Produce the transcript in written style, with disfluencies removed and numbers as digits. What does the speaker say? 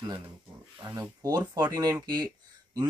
మీకు. అండ్ 449కి.